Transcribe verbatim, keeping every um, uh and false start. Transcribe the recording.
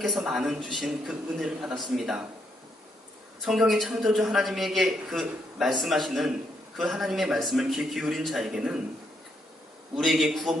께서 많은 주신 그 은혜를 받았습니다. 성경의 창조주 하나님에게 그 말씀하시는 그 하나님의 말씀을 귀 기울인 자에게는 우리에게 구원.